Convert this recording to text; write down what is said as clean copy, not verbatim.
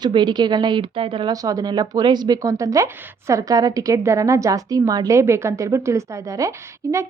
ಬೇಡಿಕೆಗಳನ್ನ ಇಡ್ತಾ ಇದ್ದಾರಲ್ಲ, ಸೊ ಅದನ್ನೆಲ್ಲ ಪೂರೈಸಬೇಕು ಅಂತಂದರೆ ಸರ್ಕಾರ ಟಿಕೆಟ್ ದರನ ಜಾಸ್ತಿ ಮಾಡಲೇಬೇಕಂತ ಹೇಳ್ಬಿಟ್ಟು ತಿಳಿಸ್ತಾ ಇದ್ದಾರೆ. ಇನ್ನು.